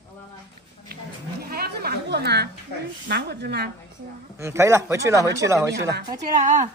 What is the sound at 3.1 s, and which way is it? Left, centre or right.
Speech, right.